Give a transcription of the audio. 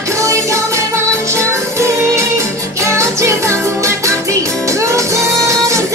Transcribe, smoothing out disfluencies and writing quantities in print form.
Kau memang cantik, kau coba buat hati.